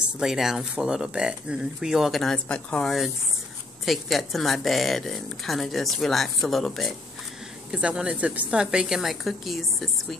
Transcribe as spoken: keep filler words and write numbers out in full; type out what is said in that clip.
Lay down for a little bit and reorganize my cards, take that to my bed and kinda just relax a little bit, 'cause I wanted to start baking my cookies this week.